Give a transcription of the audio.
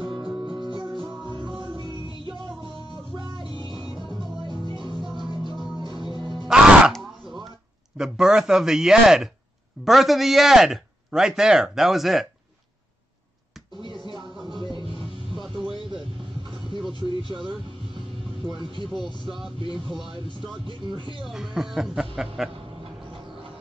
Your time on me, you're already the voice inside my head. Ah! The birth of the Yed. Birth of the Yed. Right there. That was it. We just hit on something big. About the way that people treat each other when people stop being polite and start getting real, man.